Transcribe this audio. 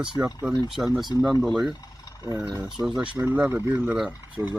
Fiyatlarının yükselmesinden dolayı sözleşmeliler de 1 lira sözleşme.